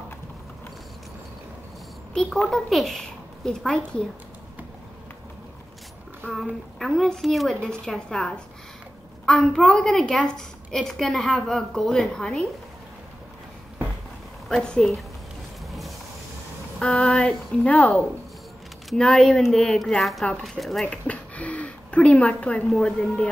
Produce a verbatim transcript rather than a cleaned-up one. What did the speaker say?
The golden fish is right here. Um, I'm gonna see what this chest has. I'm probably gonna guess it's gonna have a golden honey. Let's see. Uh, no. Not even the exact opposite. Like, pretty much like more than the